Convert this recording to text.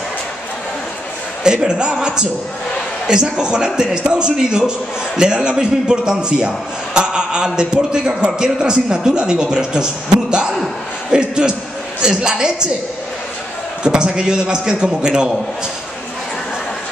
Es verdad, macho. Es acojonante. En Estados Unidos le dan la misma importancia al deporte que a cualquier otra asignatura. Digo, pero esto es brutal. Esto es la leche. Lo que pasa que yo de básquet como que no.